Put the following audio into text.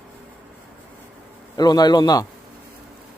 일로 온나, 일로 온나.